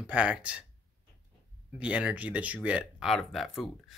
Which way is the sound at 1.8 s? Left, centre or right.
Centre.